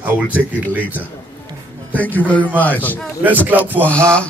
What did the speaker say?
I will take it later. Thank you very much. Let's clap for her.